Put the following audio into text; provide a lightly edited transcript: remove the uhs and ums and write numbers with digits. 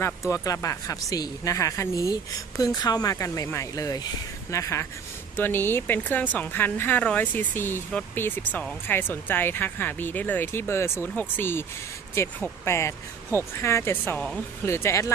หรับตัวกระบะขับ 4 นะคะ คันนี้เพิ่งเข้ามากันใหม่ ๆ เลยนะคะ ตัวนี้เป็นเครื่อง 2,500 ซีซี รถปี 12 ใครสนใจทักหาบีได้เลยที่เบอร์ 064 768 6572 หรือจะแอด